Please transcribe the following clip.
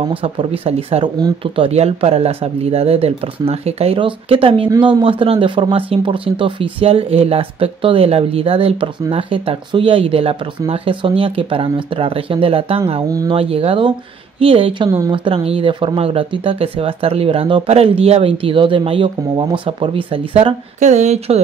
Vamos a poder visualizar un tutorial para las habilidades del personaje Kairos, que también nos muestran de forma 100% oficial el aspecto de la habilidad del personaje Tatsuya y de la personaje Sonia, que para nuestra región de Latam aún no ha llegado. Y de hecho nos muestran ahí de forma gratuita que se va a estar liberando para el día 22 de mayo, como vamos a poder visualizar, que de hecho de